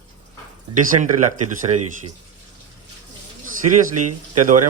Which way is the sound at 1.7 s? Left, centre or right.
Centre.